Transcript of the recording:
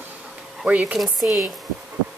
Where you can see.